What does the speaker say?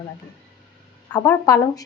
লাগে। আবার পালং।